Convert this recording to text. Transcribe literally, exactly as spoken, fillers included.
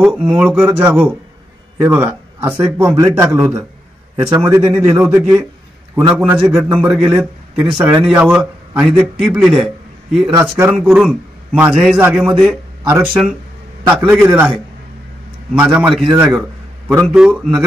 मोहोळकर जागो, हे बघा असं एक पॉम्पलेट टाकलं होतं. ह्याच्यामध्ये त्यांनी लिहिलं होतं की कुणाकुणाचे गट नंबर गेलेत, त्यांनी सगळ्यांनी यावं. आणि ते एक टीप लिहिली आहे की राजकारण करून माझ्याही जागेमध्ये आरक्षण टाकलं गेलेलं आहे माझ्या मालकीच्या जागेवर, परंतु नगर.